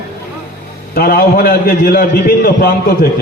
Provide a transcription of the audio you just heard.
তার আহ্বানে আজকে জেলার বিভিন্ন প্রান্ত থেকে।